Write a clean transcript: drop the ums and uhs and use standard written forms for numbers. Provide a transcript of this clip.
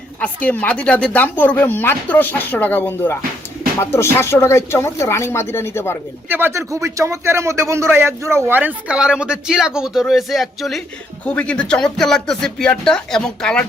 আজকে মাদিটাদের দাম পড়বে মাত্র 700 টাকা বন্ধুরা, মাত্র 700 টাকায় চমৎকার রানিং মাদিটা নিতে পারবেন। দেখতে পাচ্ছেন খুবই চমৎকারের মধ্যে বন্ধুরা এক জোড়া অরেঞ্জ কালারের মধ্যে চিলা কবুতর রয়েছে। অ্যাকচুয়ালি খুবই কিন্তু চমৎকার লাগতেছে পিয়ারটা এবং কালার।